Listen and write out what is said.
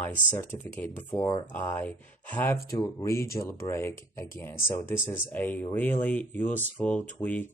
Certificate before I have to re-jailbreak again. So this is a really useful tweak.